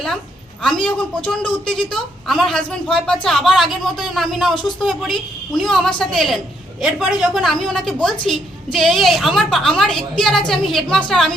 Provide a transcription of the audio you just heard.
এলাম। আমি যখন প্রচণ্ড উত্তেজিত, আমার হাজব্যান্ড ভয় পাচ্ছে, আবার আগের মতো আমি না অসুস্থ হয়ে পড়ি, উনিও আমার সাথে এলেন। এরপরে যখন আমি ওনাকে বলছি যে এই আমার এখতিয়ার আছে, আমি হেডমাস্টার, আমি।